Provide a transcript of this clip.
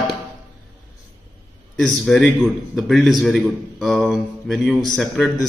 Is very good. The build is very good. When you separate this